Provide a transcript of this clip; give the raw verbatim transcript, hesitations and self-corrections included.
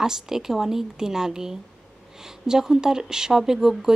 আজ থেকে অনেক দিন আগে, যখন তার সবে গোপ।